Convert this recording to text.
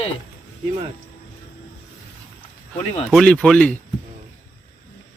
কি মাছ? ফলি মাছ। ফলি ফলি।